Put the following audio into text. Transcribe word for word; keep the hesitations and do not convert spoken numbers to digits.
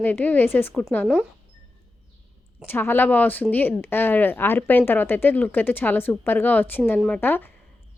అనేటివి వేసేసుకుంటున్నాను. చాలా బాగా వస్తుంది. ఆరిపోయిన తర్వాత అయితే లుక్ అయితే చాలా సూపర్గా వచ్చిందనమాట.